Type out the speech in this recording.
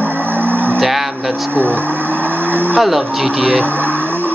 Damn, that's cool. I love GTA.